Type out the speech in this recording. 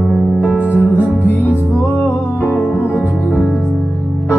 Still in peaceful dreams.